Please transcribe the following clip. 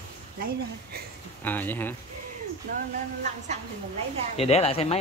Lấy ra. À vậy hả? Nó lăn xăng thì mình lấy ra. Chị để lại xe máy.